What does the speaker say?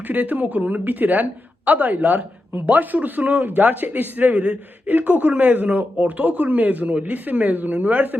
İlköğretim Okulu'nu bitiren adaylar başvurusunu gerçekleştirebilir. İlkokul mezunu, ortaokul mezunu, lise mezunu, üniversite